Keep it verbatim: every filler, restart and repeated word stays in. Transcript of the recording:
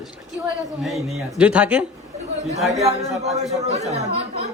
কি হয়ে গেছে? নেই নেই আছে। যদি থাকে। যদি থাকে আমি সব আজকে সব খরচা আমার।